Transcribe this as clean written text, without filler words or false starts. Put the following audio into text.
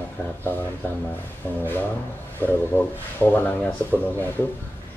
Keraton sama Pengulon berwenangnya sepenuhnya itu.